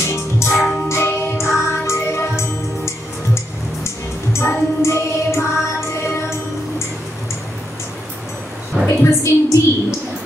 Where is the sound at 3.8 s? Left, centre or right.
Left.